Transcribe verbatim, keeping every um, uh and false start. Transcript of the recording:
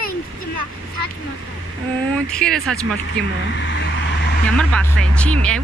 Ингэж юм аа, сааж молоо. Оо, тэгэхээр сааж молдго юм уу? Ямар балаа юм? Чи.